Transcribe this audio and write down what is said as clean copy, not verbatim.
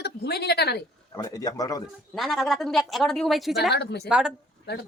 ঘুমিয়ে নিলে টানা রে। মানে এই যে এখন 12টা বাজে। না না, কালকে রাতে তুমি 11টার দিকে ঘুমাই শুইছে না? 12টা ঘুমাইছে। 12টা। 12টা।